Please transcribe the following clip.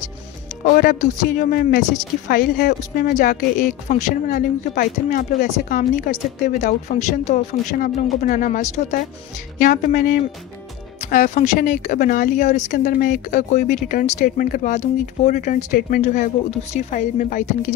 और अब दूसरी जो मैं मैसेज की फ़ाइल है उसमें मैं जाके एक फ़ंक्शन बना लूँगी, क्योंकि पाइथन में आप लोग ऐसे काम नहीं कर सकते विदाउट फंक्शन, तो फंक्शन आप लोगों को बनाना मस्ट होता है। यहाँ पे मैंने फंक्शन एक बना लिया और इसके अंदर मैं एक कोई भी रिटर्न स्टेटमेंट करवा दूँगी। वो रिटर्न स्टेटमेंट जो है वो दूसरी फ़ाइल में पाइथन की।